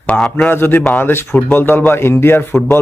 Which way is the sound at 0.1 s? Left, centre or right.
Centre.